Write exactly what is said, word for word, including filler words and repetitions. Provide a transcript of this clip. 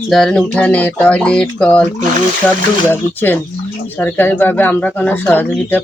ধরেন উঠানে toilet, call, পুকুর সব ডুবা, বুঝছেন? সরকারিভাবে আমরা কোনো সহযোগিতা।